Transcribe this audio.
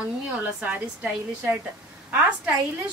ഭംഗിയുള്ള സാരി, സ്റ്റൈലിഷ് ആയിട്ട്. ആ സ്റ്റൈലിഷ്.